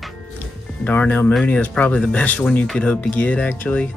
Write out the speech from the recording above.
Darnell Mooney is probably the best one you could hope to get, actually.